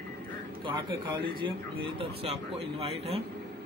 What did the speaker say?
तो आकर खा लीजिए, मेरी तरफ से आपको इनवाइट है।